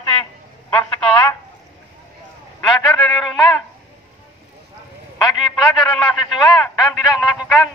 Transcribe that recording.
Masih bersekolah, belajar dari rumah bagi pelajar dan mahasiswa dan tidak melakukan.